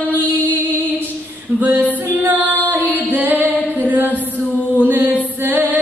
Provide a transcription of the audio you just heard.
Ніч, весна іде, красу несе.